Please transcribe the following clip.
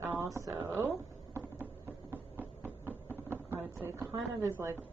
Also, I would say kind of is like